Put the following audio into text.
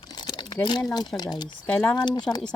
Ganyan lang siya, guys. Kailangan mo siyang